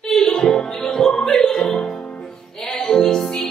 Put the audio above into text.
Hop, hop, Er ließ sie.